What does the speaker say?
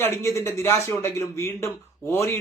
അടുങ്ങിയതിന്റെ നിരാശയുണ്ടെങ്കിലും വീണ്ടും ഓരി.